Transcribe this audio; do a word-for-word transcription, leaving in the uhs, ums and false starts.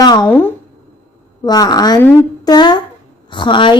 வ அன்த.